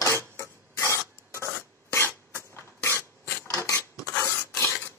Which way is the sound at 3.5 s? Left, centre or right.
Left.